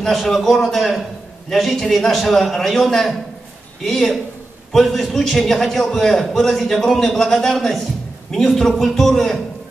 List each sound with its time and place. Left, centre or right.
0.0 s a man's voice: centre